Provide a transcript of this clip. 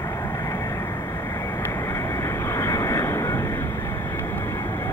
(no speech)